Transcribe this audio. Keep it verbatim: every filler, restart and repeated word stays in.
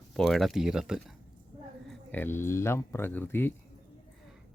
പുഴയുടെ തീരത്ത് എല്ലാം പ്രകൃതി.